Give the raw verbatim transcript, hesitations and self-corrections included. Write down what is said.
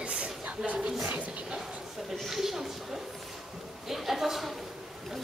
Là, ici, hop, ça s'appelle tricher un petit peu. Et attention.